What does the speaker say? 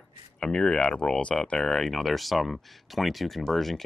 A myriad of rolls out there. You know, there's some 22 conversion kits.